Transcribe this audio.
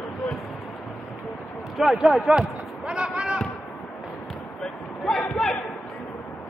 Try, try, try. Man up, man up. Right, right.